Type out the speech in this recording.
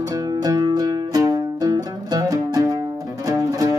(no speech)